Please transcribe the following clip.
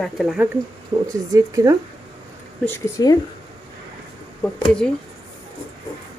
بتاعت العجن، نقطة زيت كده مش كتير، وابتدي.